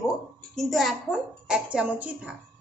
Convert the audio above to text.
কিন্তু এখন 1 চামচই থাক।